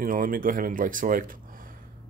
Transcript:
Let me go ahead and like select